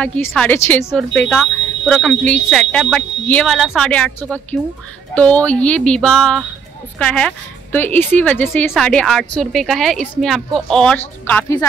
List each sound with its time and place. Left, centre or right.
0.0 s a woman's voice: centre